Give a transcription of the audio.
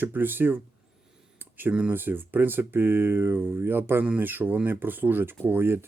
Плюсів чи мінусів. В принципі, я впевнений, що вони прослужать, в кого є.